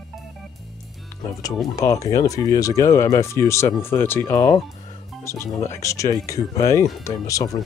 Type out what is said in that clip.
Over to Oulton Park again a few years ago, MFU 730R. This is another XJ Coupe, Daimler Sovereign.